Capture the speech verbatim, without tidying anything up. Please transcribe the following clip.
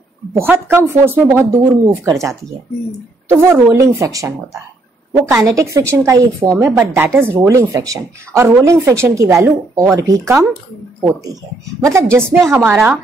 बहुत कम फोर्स में बहुत दूर मूव कर जाती है, तो वो रोलिंग फ्रिक्शन होता है। वो काइनेटिक फ्रिक्शन का एक फॉर्म है, but that is rolling friction. और रोलिंग फ्रिक्शन की वैल्यू और भी कम होती है, मतलब जिसमें हमारा।